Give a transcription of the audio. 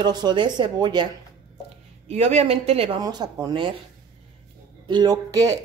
Trozo de cebolla y obviamente le vamos a poner lo que